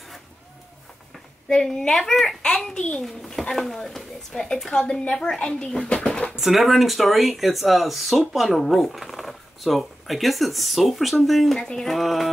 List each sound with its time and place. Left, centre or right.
1.5 s speech: centre
3.0 s speech: centre
6.3 s speech: centre
11.5 s speech: centre
11.9 s speech: centre